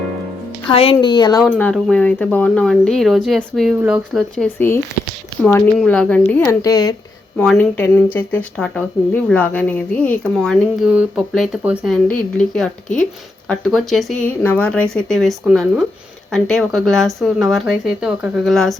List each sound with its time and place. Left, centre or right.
0.7 s a woman's voice: left
1.5 s speech: centre
7.3 s speech: centre